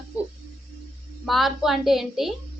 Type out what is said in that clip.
మార్పు అంటే ఏంటి?